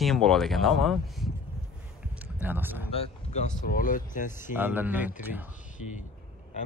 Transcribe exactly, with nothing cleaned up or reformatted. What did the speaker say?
Qiyin bo'ladi ekan, ammo. Mana do'stlar. Bunda gastrol o'tgan, sim, Oldindan elektrik.